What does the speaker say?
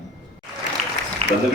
ಬಂಧುಗಳೇ.